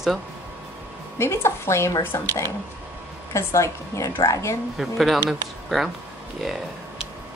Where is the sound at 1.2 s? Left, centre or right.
Left.